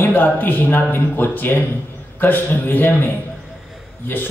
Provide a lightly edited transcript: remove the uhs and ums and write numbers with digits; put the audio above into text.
नींद आती ही ना दिन को चैन, कृष्ण विरह में।